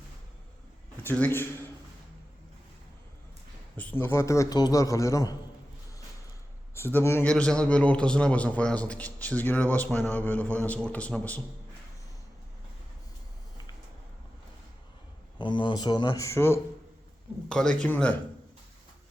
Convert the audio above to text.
Bitirdik. Üstünde ufak tefek tozlar kalıyor ama. Siz de bugün gelirseniz böyle ortasına basın fayansın. Çizgilere basmayın abi, böyle fayansın ortasına basın. Ondan sonra şu kalekimle.